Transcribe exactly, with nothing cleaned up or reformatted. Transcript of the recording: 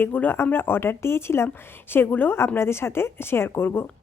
যেগুলো আমরা অর্ডার দিয়েছিলাম সেগুলো আপনাদের সাথে শেয়ার করব।